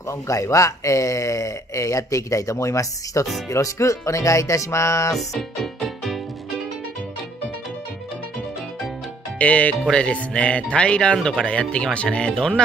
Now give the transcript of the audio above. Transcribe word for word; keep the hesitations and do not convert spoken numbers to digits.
今回は、えー、やっていきたいと思います。一つよろしくお願いいたします。えー、これですね、タイランドからやってきましたね。どんな